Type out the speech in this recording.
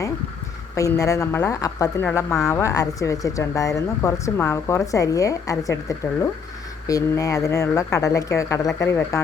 അപ്പോൾ ഇന്നലെ നമ്മൾ അപ്പത്തിനുള്ള മാവ് അരച്ച് വെച്ചിട്ടുണ്ടായിരുന്നു. കുറച്ച് മാവ്, കുറച്ച് അരിയേ അരച്ചെടുത്തിട്ടുള്ളൂ. പിന്നെ അതിനുള്ള കടലക്കറി വെക്കാൻ.